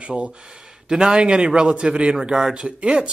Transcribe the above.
Denying any relativity in regard to its